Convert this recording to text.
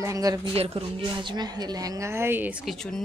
Lehenga wear करूँगी आज मैं। ये लहंगा है, ये इसकी चुन्नी।